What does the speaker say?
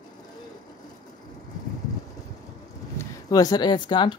So, es hett jetzt geantwoort.